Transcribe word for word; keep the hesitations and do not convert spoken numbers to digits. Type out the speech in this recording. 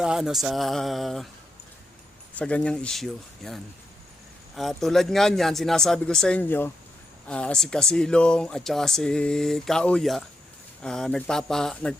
Ano sa sa ganyang issue. Yan. Ah, tulad nga niyan, sinasabi ko sa inyo, ah, si Kasilong at saka si Kauya, ah, nagpapa nag